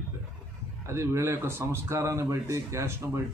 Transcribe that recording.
అది వీళ్ళ యొక్క సంస్కారాన్ని బట్టి, క్యాష్ను బట్టి.